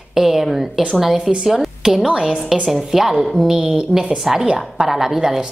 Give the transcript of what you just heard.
Es una decisión que no es esencial ni necesaria para la vida de